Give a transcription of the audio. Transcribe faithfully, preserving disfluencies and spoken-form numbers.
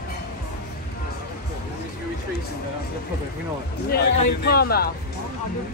Yeah, I mean Palmer.